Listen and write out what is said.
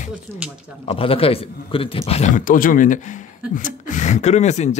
또 주면 어쩌나. 아, 바닷가에 그럴 때 바다면 또 주면 그러면서 이제.